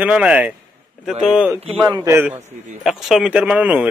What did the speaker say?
নাই, এতিয়াতো কিমান মিটাৰ, 100 মিটাৰ মানো নহয়।